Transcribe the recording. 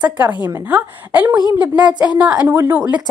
تكرهي منها. المهم البنات هنا نولوا.